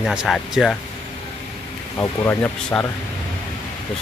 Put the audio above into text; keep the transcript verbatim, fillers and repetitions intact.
Saja ukurannya besar. Terus.